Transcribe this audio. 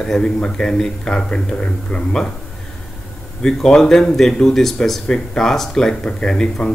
Having mechanic, carpenter and plumber. We call them, they do the specific task like mechanic.